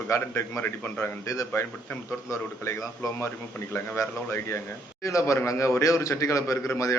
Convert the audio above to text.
Garden take மாதிரி ready பண்ணுறாங்கன்ட்டு. இதை பயன்படுத்தி நம்ம தோட்டத்தில் வர ஒரு கலைக்கு தான் சுலபமாக ரிமூவ் பண்ணிக்கலாங்க. வேற லெவல் ஐடியாங்க. இதில் பாருங்க, ஒரே ஒரு சட்டி கலப்பை இருக்கிற மாதிரி.